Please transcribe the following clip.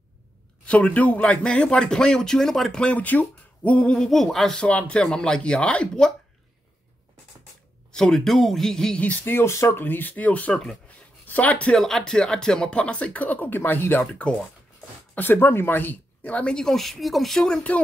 So the dude like, man, ain't nobody playing with you. Ain't nobody playing with you. Woo, woo, woo, woo, woo. So I'm telling him, I'm like, yeah, all right, boy. So the dude, he's still circling. He's still circling. So I tell my partner, I say, cuz, go get my heat out the car. I said, bring me my heat. You know what I mean, you gonna shoot him too?